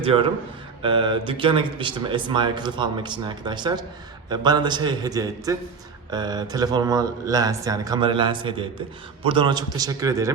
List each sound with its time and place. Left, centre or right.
0.0 s speech: centre